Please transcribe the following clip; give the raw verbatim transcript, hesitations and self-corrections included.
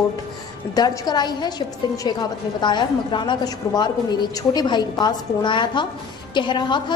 दर्ज कराई है। शिव सिंह शेखावत ने बताया, मकराना का शुक्रवार को मेरे छोटे भाई के पास फोन आया था, कह रहा था।